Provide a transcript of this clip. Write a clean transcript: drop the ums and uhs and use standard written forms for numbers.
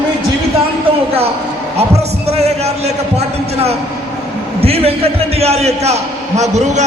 జీవితాంతం ఒక అపర సుందరయ్య గారు లేక పాటించిన డి వెంకటరెడ్డి గారి యొక్క మా గురువు గారు.